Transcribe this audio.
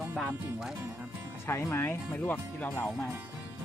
ต้องดามกิ่งไว้นะครับ ใช้ไม้ลวกที่เราเหลามา